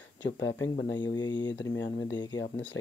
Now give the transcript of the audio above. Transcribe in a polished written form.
जो पाइपिंग बनाई हुई है ये दरमियान में दे के आपने सिलाई।